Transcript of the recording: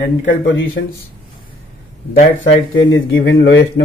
Identical positions. That side chain is given lowest number.